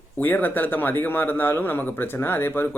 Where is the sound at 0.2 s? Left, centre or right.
Left.